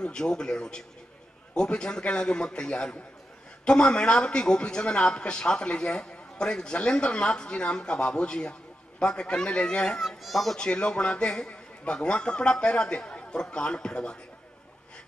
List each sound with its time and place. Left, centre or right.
0.0 s a man's voice: centre
10.0 s a child's voice: centre
10.6 s speech: centre